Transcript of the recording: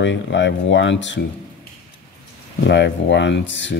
Live 1 2. Live 1 2.